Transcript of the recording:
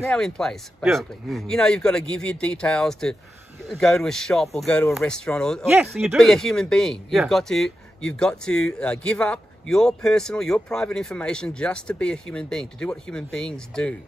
Now in place, basically. Yeah. Mm-hmm. You know, you've got to give your details to go to a shop or go to a restaurant or yes, you do. Be a human being. You've got to give up your personal, your private information just to be a human being, to do what human beings do.